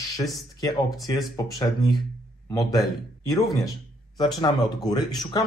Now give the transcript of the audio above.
Wszystkie opcje z poprzednich modeli. I również zaczynamy od góry i szukamy.